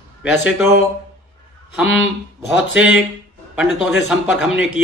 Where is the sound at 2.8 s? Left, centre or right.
Centre.